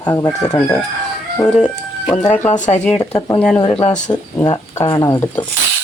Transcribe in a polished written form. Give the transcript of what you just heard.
ഭാഗം എടുത്തിട്ടുണ്ട്. ഒരു 1.5 ഗ്ലാസ് അരി എടുത്തപ്പോൾ ഞാൻ ഒരു ഗ്ലാസ് കാണം എടുത്തു.